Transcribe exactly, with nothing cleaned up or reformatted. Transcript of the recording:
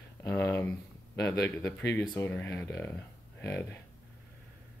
Um, uh, the, the previous owner had, uh, had.